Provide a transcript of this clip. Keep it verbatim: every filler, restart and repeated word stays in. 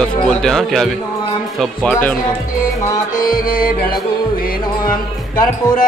बोलते हैं क्या भी सब पार्ट है उनको। ಮಾತೆಗೆ ಬೆಳಗುವೇನೋ ಕರ್ಪೂರ.